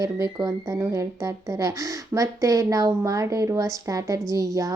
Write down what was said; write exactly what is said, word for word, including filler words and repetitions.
ಇರಬೇಕು ಅಂತಲೂ ಹೇಳ್ತಾ ಇರ್ತಾರೆ. ಮತ್ತು ನಾವು ಮಾಡಿರುವ ಸ್ಟ್ರಾಟರ್ಜಿ ಯಾವ.